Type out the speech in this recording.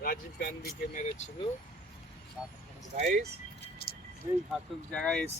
রাজীব গান্ধীকে মেরেছিল। গাইস, সেই ঘাতক জায়গায় এসে।